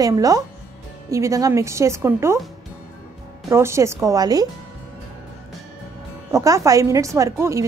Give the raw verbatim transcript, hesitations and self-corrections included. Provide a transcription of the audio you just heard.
ఫ్లేమ్లో ఈ విధంగా మిక్స్ చేసుకుంటూ రోస్ట్ చేసుకోవాలి. ఒక ఫైవ్ మినిట్స్ వరకు ఈ